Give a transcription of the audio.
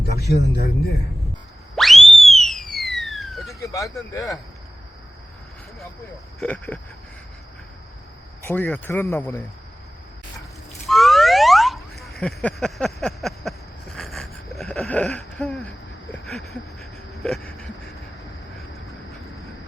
낚시하는 자리인데 어저께 말던데 손이 안 보여. 고기가 들었나 보네요.